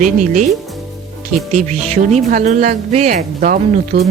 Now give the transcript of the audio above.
নিলেই খেতে ভীষণই ভালো লাগবে, একদম নতুন।